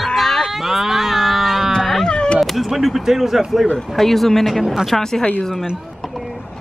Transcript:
Bye. Since when do potatoes have flavor? How you zoom in again? I'm trying to see how you zoom in.